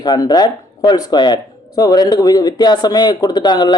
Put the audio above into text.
100 whole square. So ரெண்டுக்கு வித்தியாசமே கொடுத்துட்டாங்கல்ல.